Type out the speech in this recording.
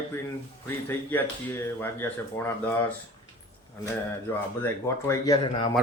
પીને ફ્રી થઈ ગયા છીએ. વાગ્યા છે 9:45 અને જો આ બધા ગોઠવાઈ ગયા છે ને આ.